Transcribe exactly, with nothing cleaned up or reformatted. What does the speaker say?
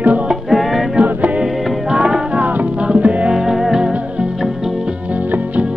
Se me olvidarán también.